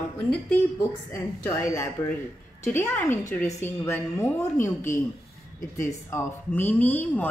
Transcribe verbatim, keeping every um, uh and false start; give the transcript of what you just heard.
Unnati Books and Toy Library. Today I am introducing one more new game. It is of mini.